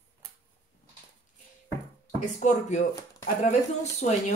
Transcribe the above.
Escorpio, a través de un sueño.